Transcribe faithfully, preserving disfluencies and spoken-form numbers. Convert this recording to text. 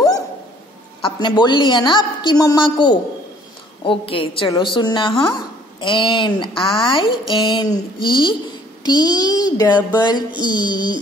आपने बोल लिया ना आपकी मम्मा को? ओके, चलो सुनना। हाँ, N I N E T double E.